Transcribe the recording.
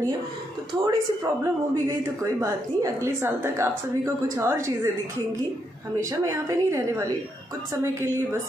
है। तो थोड़ी सी प्रॉब्लम हो भी गई तो कोई बात नहीं, अगले साल तक आप सभी को कुछ और चीज़ें दिखेंगी। हमेशा मैं यहाँ पे नहीं रहने वाली, कुछ समय के लिए बस।